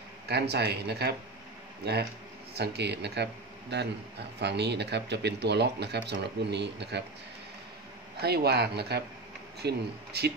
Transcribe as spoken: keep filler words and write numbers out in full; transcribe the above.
การใส่นะครับ นะฮะสังเกตนะครับด้านฝั่งนี้นะครับจะเป็นตัวล็อกนะครับสำหรับรุ่นนี้นะครับ ให้วางนะครับขึ้นชิด